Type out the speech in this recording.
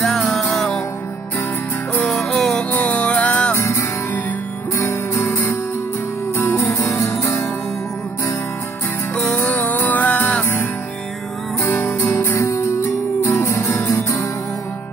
Down. Oh, oh, oh, around you. Oh, around you.